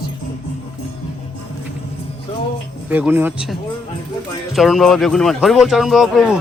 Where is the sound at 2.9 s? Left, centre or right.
Centre.